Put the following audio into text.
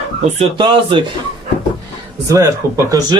Ось тазик. Зверху покажи.